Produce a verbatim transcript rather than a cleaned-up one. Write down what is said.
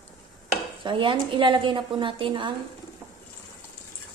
So, ayan, ilalagay na po natin ang